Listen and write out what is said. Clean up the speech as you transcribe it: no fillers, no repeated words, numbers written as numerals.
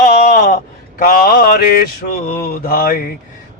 কারে শুধাই।